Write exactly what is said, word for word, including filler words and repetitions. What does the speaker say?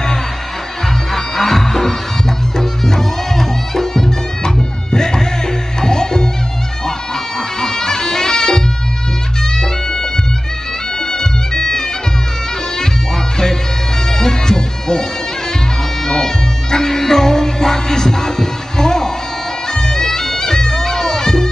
Patih Kujoko Ano Kendung Pakistan. Oh.